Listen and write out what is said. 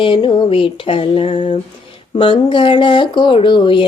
ವಿಠಲ, ಮಂಗಳ ಕೊಡು.